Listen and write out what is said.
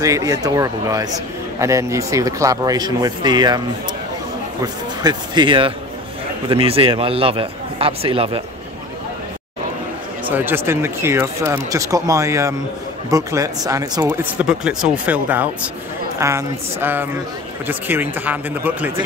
Absolutely adorable, guys. And then you see the collaboration with the museum. I love it. Absolutely love it. So just in the queue, I've just got my booklets, and the booklets all filled out, and we're just queuing to hand in the booklet to